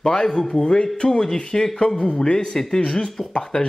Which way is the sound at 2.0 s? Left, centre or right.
Left.